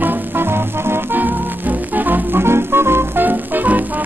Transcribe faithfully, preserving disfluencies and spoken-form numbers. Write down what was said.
(no speech)